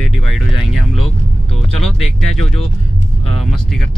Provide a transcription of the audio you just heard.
Divide हो जाएंगे हम लोग। तो चलो देखते हैं जो जो मस्ती करते।